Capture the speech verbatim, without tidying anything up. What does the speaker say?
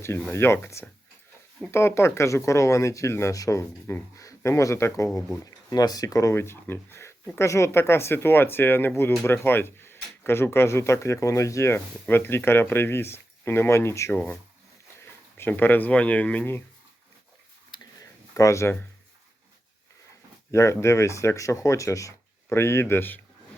Тільна. Як це? Ну, та так, кажу, корова не тільна, що, ну, не може такого бути. У нас всі корови тільні. Ну, кажу, от така ситуація, я не буду брехати. Кажу, кажу, так, як воно є, ветлікаря привіз, ну нема нічого. В общем, перезвонює він мені. Каже: я, дивись, якщо хочеш, приїдеш.